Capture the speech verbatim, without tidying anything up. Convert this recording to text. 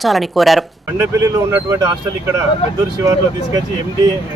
కోరారు. బండపల్లిలో ఉన్నటువంటి హాస్టల్ ఇక్కడ పెద్దూరు శివార్లో తీసుకొచ్చి ఎండి.